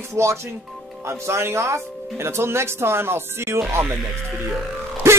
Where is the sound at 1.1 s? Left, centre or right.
Right.